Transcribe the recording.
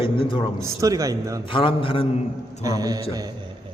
있는 소나무 있죠. 스토리가 있는. 사람 사는 소나무 있죠. 예.